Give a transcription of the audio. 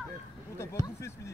Bon, t'as pas bouffé ce midi.